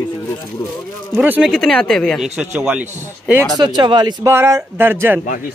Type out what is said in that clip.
Brush में कितने आते हैं भैया? 144। 144, 12 दर्जन।